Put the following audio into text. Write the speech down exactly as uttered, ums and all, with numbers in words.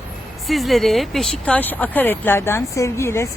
Sizleri Beşiktaş Akaretler'den sevgiyle.